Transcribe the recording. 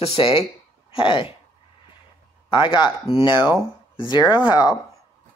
To say, hey, I got zero help.